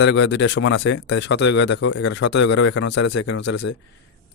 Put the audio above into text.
4 ঘরে দুইটা সমান আছে, তাই 17 ঘরে দেখো এখানে 17 ঘরেও এখানেও 4 আছে, এখানেও 4 আছে।